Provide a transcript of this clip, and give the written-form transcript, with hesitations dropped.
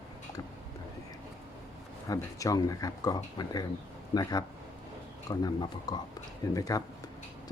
กับ ผ้าแบ่งช่องนะครับ ก็เหมือนเดิมนะครับ ก็นำมาประกอบเห็นไหมครับ